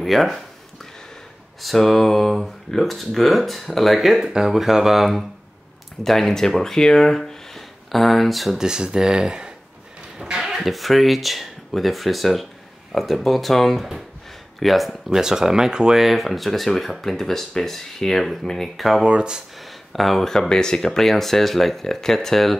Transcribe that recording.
We are. So looks good, I like it. We have a dining table here, and so this is the fridge with the freezer at the bottom. We also have a microwave, and as you can see, we have plenty of space here with many cupboards. We have basic appliances like a kettle.